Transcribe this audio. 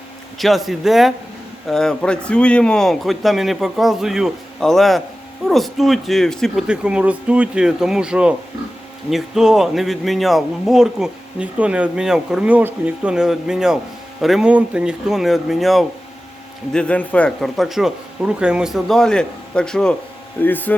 Час іде, працюємо, хоч там і не показую, але ростуть, всі по-тихому ростуть, тому що ніхто не відміняв уборку, ніхто не відміняв кормёжку, ніхто не відміняв ремонти, ніхто не відміняв дезінфектор. Так що рухаємося далі. Так що із